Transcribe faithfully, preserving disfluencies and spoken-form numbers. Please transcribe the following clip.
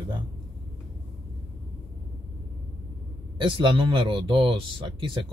¿Verdad? Es la número dos. Aquí se